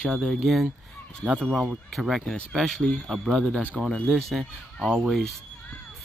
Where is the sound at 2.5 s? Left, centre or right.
Centre.